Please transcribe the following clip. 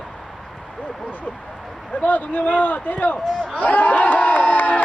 해봐 동영아 때려.